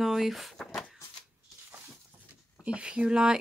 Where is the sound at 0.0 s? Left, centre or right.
Centre.